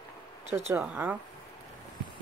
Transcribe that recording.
坐坐好。